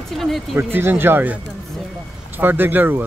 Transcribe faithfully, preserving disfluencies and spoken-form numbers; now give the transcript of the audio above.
Për cilën ngjarje? Çfarë deklaruat?